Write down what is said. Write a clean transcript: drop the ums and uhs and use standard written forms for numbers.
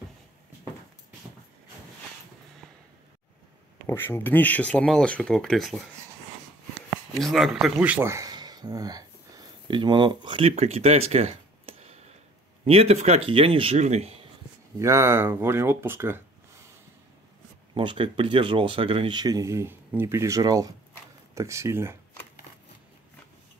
В общем, днище сломалось у этого кресла. Не знаю, как так вышло. Видимо, оно хлипкое китайское. Нет, Эвкаки, я не жирный. Я во время отпуска, можно сказать, придерживался ограничений и не пережирал так сильно.